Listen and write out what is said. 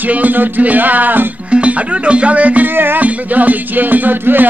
Chieng' notweya. Adundo kawe gi riek ni jogi chieng' notweya.